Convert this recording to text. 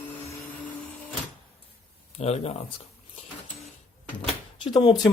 Elegancko. Czyli tą opcję.